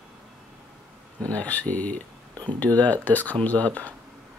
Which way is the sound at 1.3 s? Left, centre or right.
Left.